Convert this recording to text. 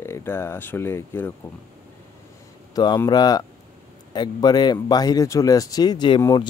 এটা আসলে কীরকম। তো আমরা একবারে বাহিরে চলে আসছি, যে মসজিদ।